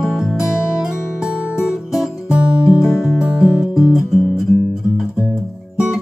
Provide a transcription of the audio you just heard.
(no speech)